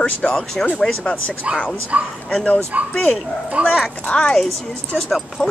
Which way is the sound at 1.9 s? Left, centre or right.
Right.